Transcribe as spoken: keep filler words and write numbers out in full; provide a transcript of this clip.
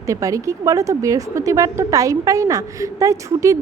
পারি। কি বলো তো, বৃহস্পতিবার তো টাইম পাই না, তাই ছুটির।